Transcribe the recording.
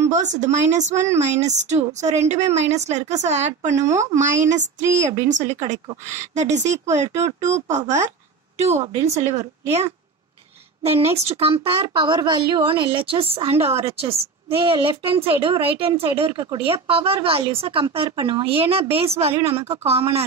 Numbers இது -1 -2. So ரெண்டுமே மைனஸில் இருக்குது. ஸோ ஆட் பண்ணுவோம், -3 அப்படின்னு சொல்லி கிடைக்கும். That is equal to 2 power 2 அப்படின்னு சொல்லி வரும் இல்லையா? Then next, compare power value on LHS and RHS. இதே லெஃப்ட் ஹேண்ட் சைடும் ரைட் ஹேண்ட் சைடும் இருக்கக்கூடிய பவர் வேல்யூஸை கம்பேர் பண்ணுவோம். ஏன்னா பேஸ் வேல்யூ நமக்கு காமனாக.